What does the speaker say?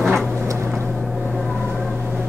(no speech)